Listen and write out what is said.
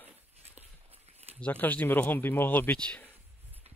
Za každým rohom by mohlo byť.